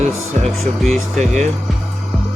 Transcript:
120 থেকে।